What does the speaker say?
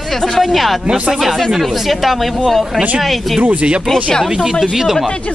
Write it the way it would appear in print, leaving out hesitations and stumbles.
Ну понятно, Мы все понятно. зрозуміли. Вы все там его охраняете. Значить, друзі, я прошу, Видите, он доведіть до відома. думает, что вот эти.